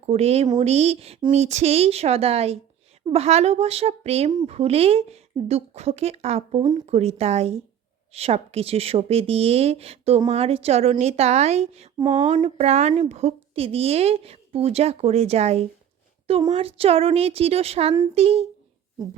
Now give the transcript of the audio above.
করে মরি মিছেই সদাই, ভালোবাসা প্রেম ভুলে দুঃখকে আপন করি তাই। সব কিছু সঁপে দিয়ে তোমার চরণে তাই মন প্রাণ ভক্তি দিয়ে পূজা করে যায়। তোমার চরণে চিরশান্তি।